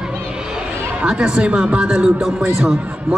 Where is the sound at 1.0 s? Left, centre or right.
Centre.